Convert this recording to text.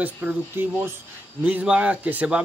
Productivos, misma que se va.